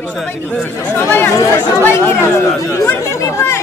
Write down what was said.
সবাই।